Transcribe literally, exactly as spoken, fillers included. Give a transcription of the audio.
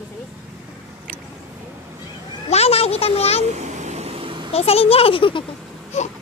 Yan, nakikita mo yan? Kay Salin yan.